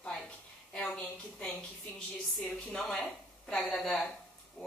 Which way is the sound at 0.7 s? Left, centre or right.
Centre.